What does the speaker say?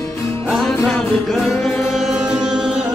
I found a girl.